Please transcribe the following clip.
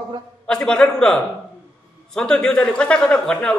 अस्ति भर्खर कुराहरू सन्तोष देउजाले कस्ता कस्ता घटनाहरू।